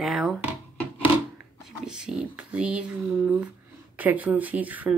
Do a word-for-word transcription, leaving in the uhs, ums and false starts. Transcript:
Now, C B C, please remove protection sheets from